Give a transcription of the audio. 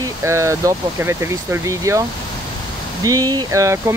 Dopo che avete visto il video, di come.